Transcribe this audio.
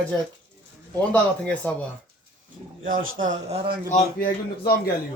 Ondan atın hesaba. Ya işte herhangi bir Arpaya günlük zam geliyor.